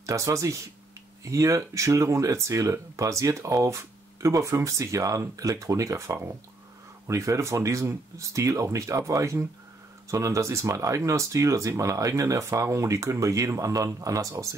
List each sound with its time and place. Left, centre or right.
0.0 s speech: right